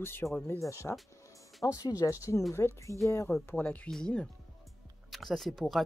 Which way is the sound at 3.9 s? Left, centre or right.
Centre.